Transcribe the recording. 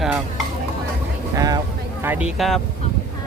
ครับ ครับขายดีครับ